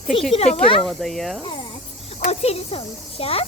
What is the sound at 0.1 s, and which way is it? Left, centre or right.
Speech, centre.